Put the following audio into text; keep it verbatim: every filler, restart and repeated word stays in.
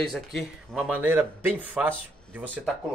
Aqui uma maneira bem fácil de você tá colocando.